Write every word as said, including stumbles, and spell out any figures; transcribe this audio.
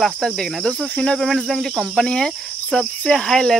Last तक देखना है। दोस्तों फिनो पेमेंट्स बैंक जो कंपनी है सबसे हाई लेवल।